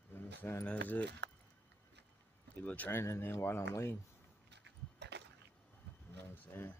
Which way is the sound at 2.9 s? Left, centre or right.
Left.